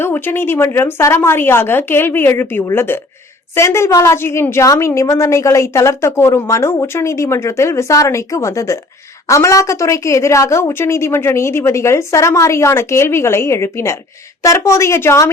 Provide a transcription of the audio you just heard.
உச்சநீதிமன்றம் சரமாரியாக கேள்வி எழுப்பியுள்ளது. செந்தில் பாலாஜியின் ஜாமீன் நிபந்தனைகளை தளர்த்த கோரும் மனு உச்சநீதிமன்றத்தில் விசாரணைக்கு வந்தது. அமலாக்கத்துறைக்கு எதிராக உச்சநீதிமன்ற நீதிபதிகள் சரமாரியான கேள்விகளை எழுப்பினர். தற்போதைய ஜாமீன்